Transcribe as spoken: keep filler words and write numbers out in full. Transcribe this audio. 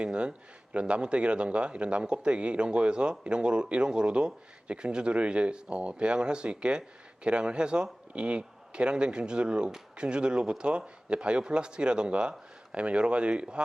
있는 이런 나무떼기라던가 이런 나무 껍데기 이런 거에서 이런 거로 이런 거로도 이제 균주들을 이제 어, 배양을 할 수 있게 개량을 해서 이 개량된 균주들로 균주들로부터 이제 바이오 플라스틱이라던가 아니면 여러 가지 화학.